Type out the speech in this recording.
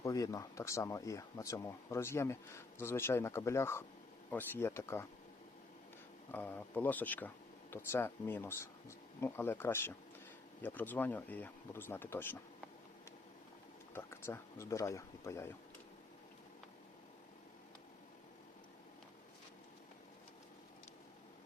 Відповідно, так само і на цьому роз'ємі. Зазвичай на кабелях ось є така полосочка, то це мінус. Ну, але краще я продзвоню і буду знати точно. Так, це збираю і паяю.